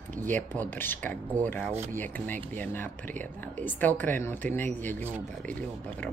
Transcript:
Je podrška, gura uvijek negdje naprijed. A vi ste okrenuti negdje ljubavi, ljubav,